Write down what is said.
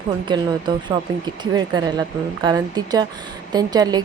Phone केलं नव्हतं shopping किती वेळ करायला म्हणून, कारण त्यांच्या लेक.